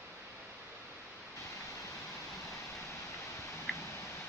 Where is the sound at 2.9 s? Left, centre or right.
Left.